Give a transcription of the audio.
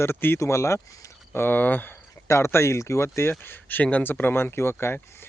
तर ती तुम्हाला टाळता येईल किंवा ते शेंगांचं प्रमाण किंवा काय.